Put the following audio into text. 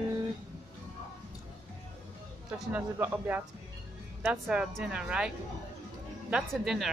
To się nazywa obiad. That's a dinner, right? That's a dinner.